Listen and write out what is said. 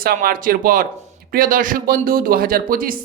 মার্চের পর। প্রিয় দর্শক বন্ধু, 2025।